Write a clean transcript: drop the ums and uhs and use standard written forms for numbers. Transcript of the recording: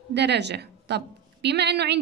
درجة. طب بما إنه عندي.